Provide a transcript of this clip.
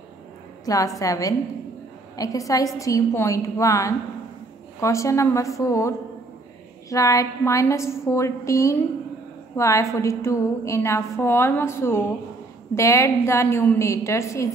Class 7, exercise 3.1, question number 4. Write minus 14 by 42 in a form so that the numerator is